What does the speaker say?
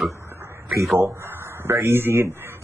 People, very easy.